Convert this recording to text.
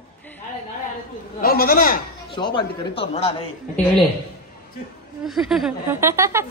ಮದನ Shobha aunty ಕರೀತಾವ್ರ ನೋಡಲ್ಲ. ಹೇಳಿ.